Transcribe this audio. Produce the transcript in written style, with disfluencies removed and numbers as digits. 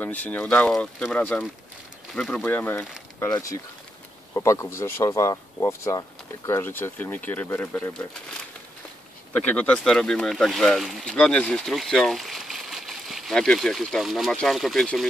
Mi się nie udało. Tym razem wypróbujemy pelecik chłopaków z Rzeszowa, łowca. Jak kojarzycie filmiki ryby, ryby, ryby. Takiego testa robimy, także zgodnie z instrukcją. Najpierw jakieś tam namaczanko 5-minutowe.